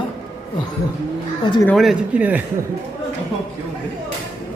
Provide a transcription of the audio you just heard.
저기 나오네, 찍히네. 귀여운데?